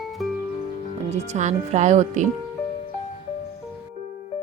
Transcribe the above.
म्हणजे छान फ्राय होतील.